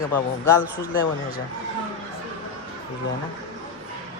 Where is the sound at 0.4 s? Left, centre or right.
Centre.